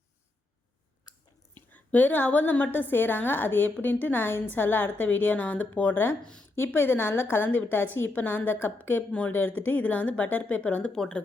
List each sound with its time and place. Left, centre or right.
1.5 s a woman's voice: left